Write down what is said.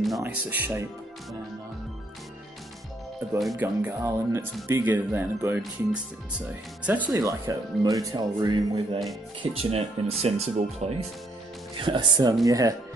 Nicer shape than Abode Gungahlin. It's bigger than Abode Kingston, so it's actually like a motel room with a kitchenette in a sensible place. Because, yeah,